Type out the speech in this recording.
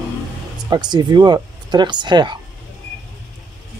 تاكتيفيوه في الطريق الصحيحة.